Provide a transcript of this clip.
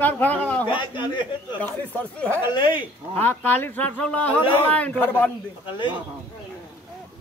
काली सरसों है। हाँ, काली सरसों ला हो। घर बांध दे।